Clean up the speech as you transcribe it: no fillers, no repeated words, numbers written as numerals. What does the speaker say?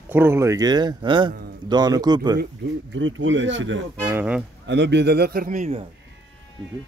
Quruqligi, ha? Doni ko'pi. Duri to'la ichida. Ana bedalar 40 mingdan.